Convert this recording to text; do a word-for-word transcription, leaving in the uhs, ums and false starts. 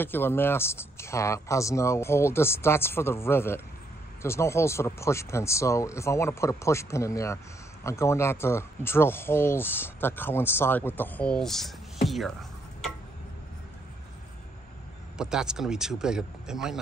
Particular mast cap has no hole. This, that's for the rivet. There's no holes for the push pin. So if I want to put a push pin in there, I'm going to have to drill holes that coincide with the holes here. But that's gonna be too big. It, it might not.